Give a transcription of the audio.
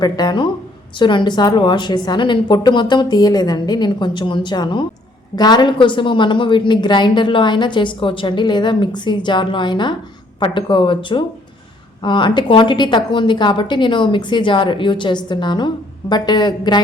పెట్టాను. సో 2 సార్లు వాష్ చేశాను. నేను పొట్టు మొత్తం తీయలేదండి, నేను కొంచెం ఉంచాను. గారెల కోసము మనము వీటిని గ్రైండర్లో అయినా చేసుకోవచ్చండి, లేదా మిక్సీ జార్లో అయినా పట్టుకోవచ్చు. అంటే క్వాంటిటీ తక్కువ ఉంది కాబట్టి నేను mixie jar use చేస్తున్నాను. బట్.